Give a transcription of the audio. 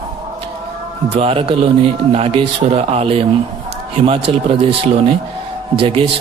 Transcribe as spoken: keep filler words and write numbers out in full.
ద్వారకలోని నాగేశ్వర ఆలయం, హిమాచల్ ప్రదేశ్లోని జగేశ్వర.